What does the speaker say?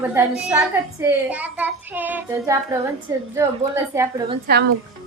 બધાનું સ્વાગત છે. તો જો આપણો વંશ જો બોલે છે, આપણો વંશ અમુક.